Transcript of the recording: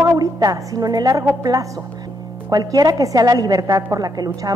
Ahorita, sino en el largo plazo. Cualquiera que sea la libertad por la que luchamos.